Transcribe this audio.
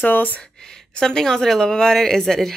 Something else that I love about it is that it